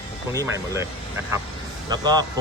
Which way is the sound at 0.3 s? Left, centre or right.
Centre.